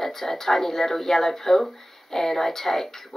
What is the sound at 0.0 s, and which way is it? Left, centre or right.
Speech, centre.